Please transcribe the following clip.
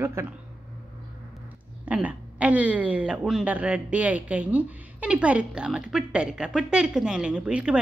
വെക്കണം. കണ്ട, എല്ലാം ഉണ്ട റെഡി ആയി കഴിഞ്ഞ് ഇനി പരുക്കാം. നമുക്ക് പിട്ടരിക്കാം. പിട്ടരിക്കുന്നതില്ലെങ്കിൽ ഇതിക്ക്.